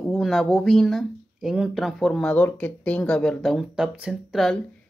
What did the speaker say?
Una bobina en un transformador que tenga, ¿verdad?, un tap central.